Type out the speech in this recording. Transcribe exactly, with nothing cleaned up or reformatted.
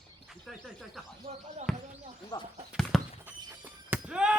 있다 있다 있다 있다.